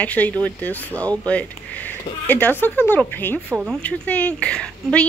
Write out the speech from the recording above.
Actually do it this slow, but it does look a little painful, don't you think? But